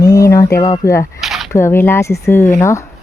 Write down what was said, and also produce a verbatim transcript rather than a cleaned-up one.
มีเนาะแต่ว่าเพื่อเพื่อเวลาซื่อๆเนาะ